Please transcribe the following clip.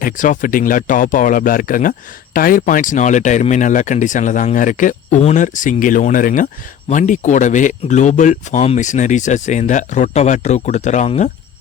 Extra ஃபிட்டிங்கில் top அவைலபிளாக இருக்குங்க. Tyre points 4 டயருமே நல்ல கண்டிஷனில் தாங்க இருக்குது. Owner single ஓனருங்க. வண்டி கூடவே குளோபல் ஃபார்ம் மிஷினரிஸை சேர்ந்த ரொட்டவேட்டரும் கொடுத்துறாங்க.